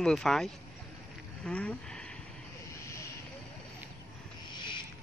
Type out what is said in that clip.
Vừa phải. Đó.